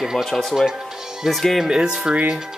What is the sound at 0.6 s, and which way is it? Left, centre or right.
Music, centre.